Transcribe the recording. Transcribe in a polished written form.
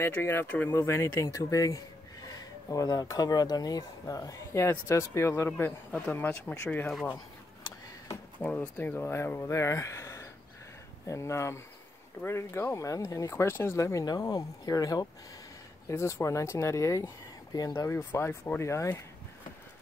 You're gonna have to remove anything too big or the cover underneath. Yeah, it's just be a little bit, not that much. Make sure you have one of those things that I have over there, and you're ready to go, man. Any questions, let me know. I'm here to help. This is for a 1998 BMW 540i.